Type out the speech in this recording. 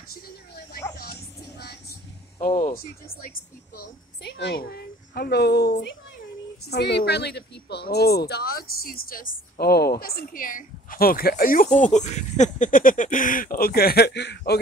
She doesn't really like dogs too much. Oh. She just likes people. Say hi, honey. Hello. Say hi, honey. She's very friendly to people. Oh. Just dogs, she's just doesn't care. Okay. 哎呦。OK。